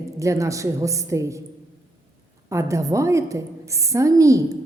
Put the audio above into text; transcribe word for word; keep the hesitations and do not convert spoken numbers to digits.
Для наших гостей. А давайте самі.